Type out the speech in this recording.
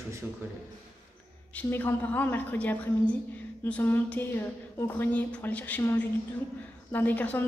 Aussi au collège. Chez mes grands-parents, mercredi après-midi, nous sommes montés au grenier pour aller chercher mon jus doudou dans des cartons.